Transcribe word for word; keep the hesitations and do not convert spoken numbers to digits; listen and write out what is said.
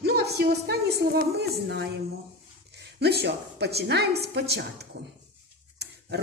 Ну, а всі останні слова ми знаємо. Ну що, починаємо спочатку.